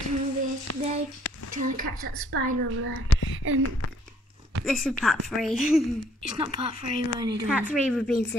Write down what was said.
Today, trying to catch that spider over there. This is part 3. It's not part 3, we're only doing part 3 we've been to.